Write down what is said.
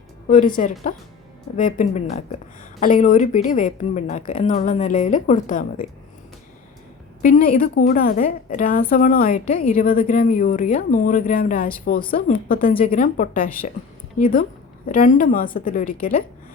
ഒരു ചിരട്ട വേപ്പിൻ പിണ്ണാക്ക് അല്ലെങ്കിൽ ഒരു പിടി വേപ്പിൻ പിണ്ണാക്ക് എന്നുള്ള നിലയിൽ കൊടുത്താൽ മതി. പിന്നെ ഇത് കൂടാതെ രാസവളമായിട്ട് 20 gram urea, 100 gram Rajphos, 35 gram potash, ഇതും 2 മാസത്തിലൊരിക്കൽ.